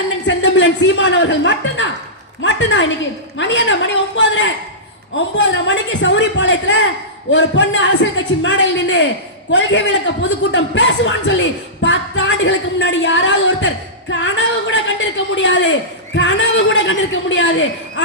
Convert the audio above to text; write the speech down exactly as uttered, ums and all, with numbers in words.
அண்ணன் செந்தமிழன் சீமான் அவர்கள் மட்டும்தான் மட்டும்தான். இன்னைக்கு மணி என்ன? மணி ஒன்பதரை. ஒன்பதரை மணிக்கு சௌரிபாளையத்துல ஒரு பொண்ணு அரசியல் கட்சி மேடையில் நின்று கொள்கை விளக்க பொதுக்கூட்டம் பேசுவான்னு சொல்லி பத்து ஆண்டுகளுக்கு முன்னாடி யாராவது ஒருத்தர் கனவு கூட கண்டிருக்க முடியாது, கனவு கூட கண்டிருக்க முடியாது.